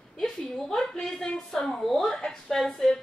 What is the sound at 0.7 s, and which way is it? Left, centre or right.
A woman's voice, centre.